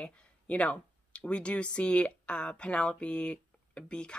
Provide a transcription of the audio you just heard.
You know, we do see Penelope be